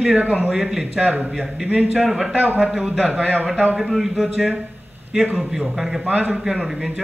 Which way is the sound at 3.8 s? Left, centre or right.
Centre.